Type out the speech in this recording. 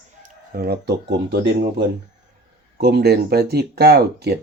สำหรับตัวกลมตัวเด่นของเพิ่น กลมเด่นไปที่ 97